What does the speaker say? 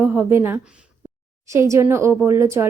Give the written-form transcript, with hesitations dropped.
হবে না, সেই জন্য ও বলল চল।